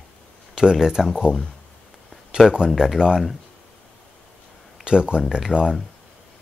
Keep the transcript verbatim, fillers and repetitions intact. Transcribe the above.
ช่วยเหลือสังคม ช่วยคนเดือดร้อน ช่วยคนเดือดร้อน